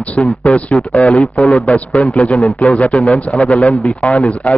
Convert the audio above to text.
In pursuit early, followed by Sprint Legend in close attendance. Another length behind is